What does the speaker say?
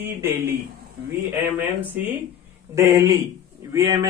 Delhi, VMMC Delhi, VM.